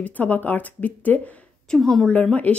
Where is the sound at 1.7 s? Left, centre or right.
Centre.